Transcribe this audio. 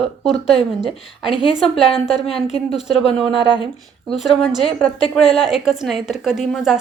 पुरतं आहे म्हणजे. आणि हे संपल्यानंतर मी आणखीन दुसरं बनवणार आहे. दुसरं म्हणजे प्रत्येक वेळेला एकच नाही, तर कधी मग जास्त.